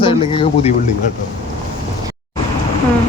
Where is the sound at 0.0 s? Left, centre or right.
Centre.